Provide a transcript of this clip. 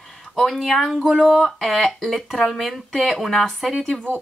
Ogni angolo è letteralmente una serie TV.